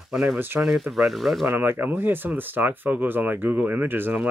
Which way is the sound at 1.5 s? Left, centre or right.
Right.